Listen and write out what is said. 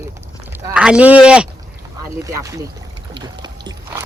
आली. आली ते आपली.